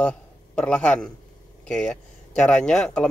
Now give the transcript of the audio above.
perlahan. Oke ya. Caranya kalau